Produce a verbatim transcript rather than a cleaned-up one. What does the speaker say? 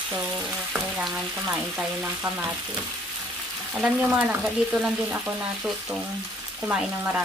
So, kailangan kumain tayo ng kamatis. Alam niyo mga langga, dito lang din ako natutong kumain ng marami.